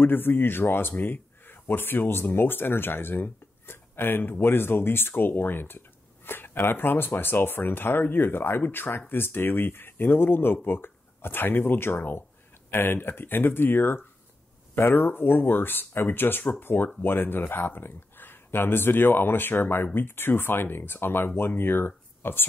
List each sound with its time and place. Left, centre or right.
0.0 s speech: left